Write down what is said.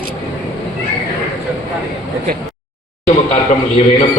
Okay. కార్యక్రమాలు ఏవైనా.